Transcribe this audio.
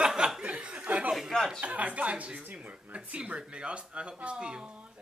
I help you. I got you. I got you. It's teamwork, man. Teamwork, nigga. I help you steal.